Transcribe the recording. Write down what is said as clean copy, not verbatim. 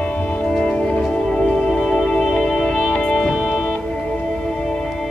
(no speech)